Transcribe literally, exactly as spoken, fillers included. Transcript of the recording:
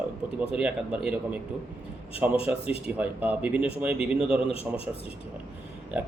প্রতি বছরই এক আধবার এরকম একটু সমস্যার সৃষ্টি হয় বা বিভিন্ন সময়ে বিভিন্ন ধরনের সমস্যার সৃষ্টি হয়।